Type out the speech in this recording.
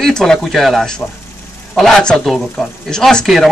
Itt van a kutya elásva. A látszat dolgokkal. És azt kérem.